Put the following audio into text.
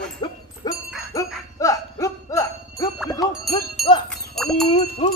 ฮึบฮึบฮึบเออฮึบเออฮึบขึ้นสูงฮึบเอออืดสูง